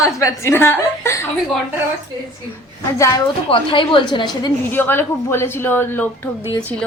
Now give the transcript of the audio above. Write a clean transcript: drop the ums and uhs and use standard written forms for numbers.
আওয়াজ পাচ্ছি না। আমি ঘন্টার আওয়াজ পেয়েছি। আর যাই, ও তো কথাই বলছে না। সেদিন ভিডিও কলে খুব বলেছিল, লোভ টোপ দিয়েছিল।